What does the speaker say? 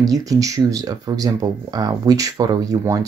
You can choose, for example, which photo you want.